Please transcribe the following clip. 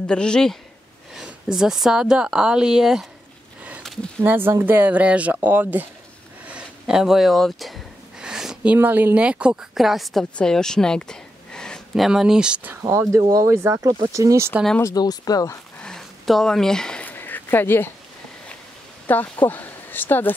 Drži za sada, ali je, ne znam gde je vreža, ovde. Evo je ovde. Ima li nekog krastavca još negde? Nema ništa. Ovde u ovoj zaklopači ništa ne može da uspeva. To vam je kad je tako, šta da